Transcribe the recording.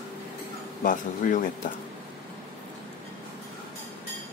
맛은 훌륭했다.